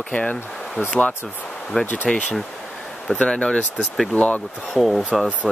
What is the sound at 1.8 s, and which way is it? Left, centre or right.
Speech, left.